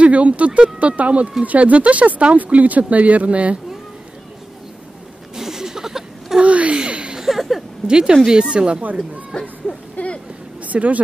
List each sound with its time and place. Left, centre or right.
0.0 s speech: right
5.3 s a sound: centre
6.4 s speech: right
6.9 s a sound: right
7.2 s speech: centre
7.8 s speech: right
9.3 s speech: left
9.9 s a sound: left
10.6 s speech: right